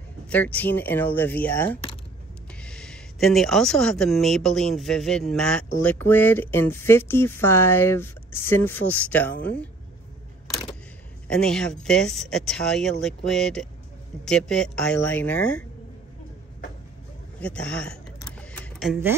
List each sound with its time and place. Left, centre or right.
0.3 s speech: centre
11.2 s speech: centre
17.4 s speech: centre
18.4 s keys jangling: centre